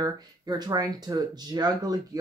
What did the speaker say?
You're trying to juggle